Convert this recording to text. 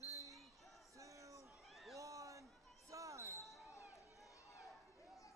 3, 2, 1, time.